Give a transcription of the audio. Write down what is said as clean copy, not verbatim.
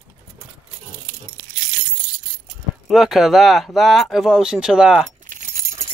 Look at that. That evolves into that.